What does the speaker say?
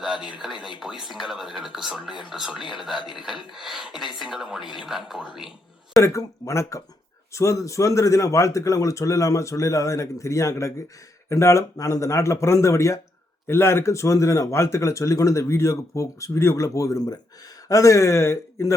எழுதாதீர்கள். இதை போய் சிங்களவர்களுக்கு சொல்லு என்று சொல்லி எழுதாதீர்கள். இதை சிங்கள மொழியிலும் நான் போடுவேன். அனைவருக்கும் வணக்கம். சுதந்திர தின வாழ்த்துக்களை உங்களுக்கு சொல்லலாமா சொல்லலாதான் எனக்கு தெரியாம கிடக்கு. என்றாலும் நான் அந்த நாட்டில் பிறந்தபடியாக எல்லாருக்கும் சுதந்திர தின வாழ்த்துக்களை சொல்லிக்கொண்டு இந்த வீடியோக்குள்ளே போக விரும்புகிறேன். அதாவது இந்த